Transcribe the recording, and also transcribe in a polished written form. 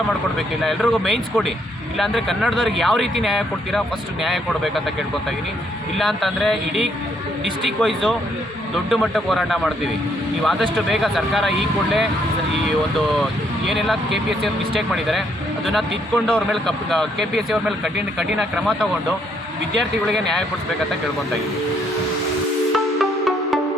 ಮಾಡ್ಕೊಡ್ಬೇಕಿಲ್ಲ, ಎಲ್ರಿಗೂ ಮೈನ್ಸ್ ಕೊಡಿ. ಇಲ್ಲಾಂದರೆ ಕನ್ನಡದವ್ರಿಗೆ ಯಾವ ರೀತಿ ನ್ಯಾಯ ಕೊಡ್ತೀರಾ? ಫಸ್ಟ್ ನ್ಯಾಯ ಕೊಡಬೇಕಂತ ಕೇಳ್ಕೊತಾ ಇದ್ದೀನಿ. ಇಲ್ಲ ಅಂತಂದರೆ ಇಡೀ ಡಿಸ್ಟಿಕ್ ವೈಸು ದೊಡ್ಡ ಮಟ್ಟಕ್ಕೆ ಹೋರಾಟ ಮಾಡ್ತೀವಿ. ನೀವು ಆದಷ್ಟು ಬೇಗ ಸರ್ಕಾರ ಈ ಕೂಡಲೇ ಈ ಒಂದು ಏನೆಲ್ಲ ಕೆಪಿಎಸ್ಸಿ ಅವ್ರು ಮಿಸ್ಟೇಕ್ ಮಾಡಿದ್ದಾರೆ, ಅದನ್ನು ತಿದ್ಕೊಂಡು ಅವ್ರ ಮೇಲೆ ಕೆಪಿಎಸ್ಸಿ ಅವ್ರ ಮೇಲೆ ಕಠಿಣ ಕಠಿಣ ಕ್ರಮ ತಗೊಂಡು ವಿದ್ಯಾರ್ಥಿಗಳಿಗೆ ನ್ಯಾಯ ಕೊಡಿಸ್ಬೇಕಂತ ಕೇಳ್ಕೊತಾ ಇದ್ದೀನಿ.